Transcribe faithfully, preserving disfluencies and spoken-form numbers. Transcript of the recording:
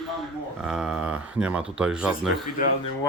E, nie ma tutaj żadnych Idealnym.